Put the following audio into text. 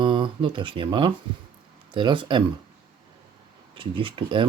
No też nie ma. Teraz M. Czy gdzieś tu M?